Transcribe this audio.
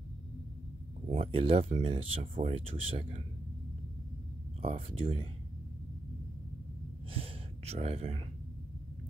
11 minutes and 42 seconds. Off duty. Driving.